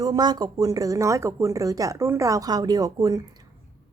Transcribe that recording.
มากกว่าคุณหรือน้อยกว่าคุณหรือจะรุ่นราวคราวเดียวกับคุณ